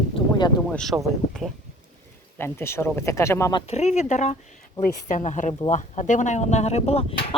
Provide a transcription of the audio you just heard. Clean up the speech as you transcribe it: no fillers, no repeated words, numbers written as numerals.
Тому я думаю, що вилки. Гляньте, що робиться. Каже, мама, три відра листя нагребла. А де вона його нагребла?